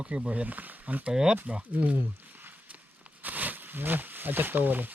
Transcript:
คือบ่เห็นมันเปิดบ่ อืม เอาจะโตนี่